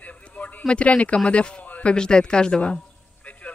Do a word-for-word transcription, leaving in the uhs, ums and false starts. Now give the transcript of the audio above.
Материальный Камадев побеждает каждого.